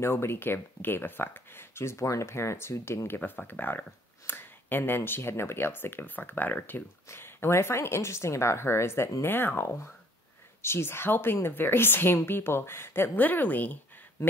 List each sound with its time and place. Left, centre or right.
0.0 s speech: left
3.2 s speech: left